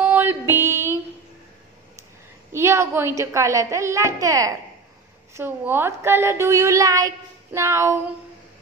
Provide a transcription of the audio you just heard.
B. You are going to color the letter. So what color do you like now?